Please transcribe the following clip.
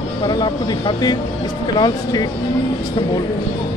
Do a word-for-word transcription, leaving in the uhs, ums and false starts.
बहरहाल आपको दिखाते हैं इस्तिकलाल स्ट्रीट इस्तांबुल।